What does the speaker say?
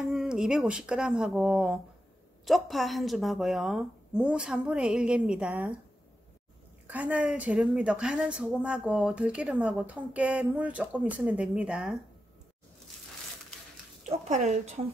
한 250g 하고 쪽파 한 줌 하고요. 무 3분의 1개입니다. 간할 재료입니다. 간은 소금하고 들기름하고 통깨, 물 조금 있으면 됩니다. 쪽파를 총.